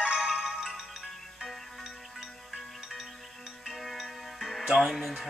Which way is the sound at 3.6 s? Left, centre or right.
Centre.